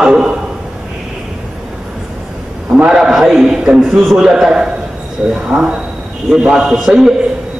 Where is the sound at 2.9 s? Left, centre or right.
Centre.